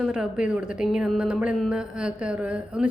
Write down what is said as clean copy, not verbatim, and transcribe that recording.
ഒന്ന് റബ്ബ് ചെയ്ത് കൊടുത്തിട്ട് ഇങ്ങനെ ഒന്ന് നമ്മളിന്ന് ഒന്ന്.